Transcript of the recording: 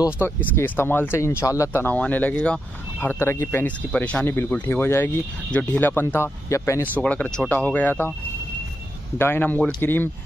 दोस्तों इसके इस्तेमाल से इंशाअल्लाह तनाव आने लगेगा, हर तरह की पेनिस की परेशानी बिल्कुल ठीक हो जाएगी। जो ढीलापन था या पेनिस सुकड़ कर छोटा हो गया था, डायनामोल क्रीम।